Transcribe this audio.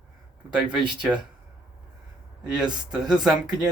Tutaj wejście jest zamknięte.